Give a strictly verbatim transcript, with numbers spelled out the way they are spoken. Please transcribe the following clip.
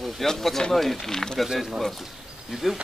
Я від пацана йду, він дев'ять класів. Іди в.